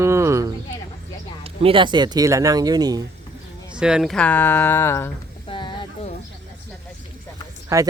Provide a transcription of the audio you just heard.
มีแต่เศรษฐีละนั่งอยู่นี่ เชิญค่ะ ปลาตัว ใครจะ